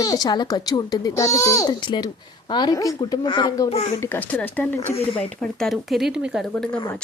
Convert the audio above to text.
అంటే చాలా ఖర్చు ఉంటుంది, దాన్ని నియంత్రించలేరు. ఆరోగ్యం, కుటుంబ పరంగా ఉన్నటువంటి కష్ట నష్టాల నుంచి మీరు బయటపడతారు. కెరీర్ మీకు అనుగుణంగా మార్చు.